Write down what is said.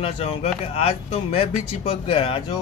चाहूँगा कि आज तो मैं भी चिपक गया। आज।